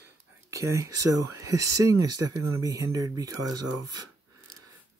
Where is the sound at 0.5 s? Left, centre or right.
Centre.